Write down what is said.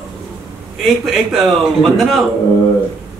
एक वंदना.